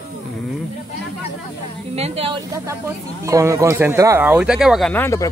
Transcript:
Mi mente ahorita está positiva. Concentrada. Ahorita que va ganando, pero.